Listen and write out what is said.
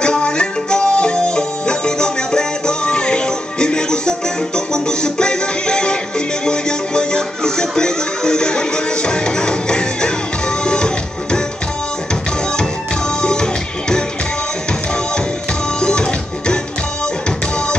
Calentó, rápido me aprieto y me gusta tanto cuando se pega, pega y me guaya, guaya y se pega, pega. Cuando le sueltan el dembow, dembow, oh, oh, dembow, oh, oh, dembow, oh.